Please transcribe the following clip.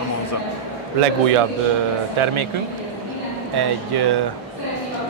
Legújabb termékünk, egy